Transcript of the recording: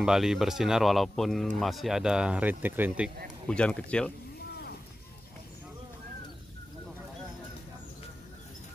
Kembali bersinar walaupun masih ada rintik-rintik hujan kecil.